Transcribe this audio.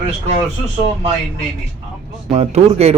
It's called Suso. My name is Uncle. நம்ம tour guide.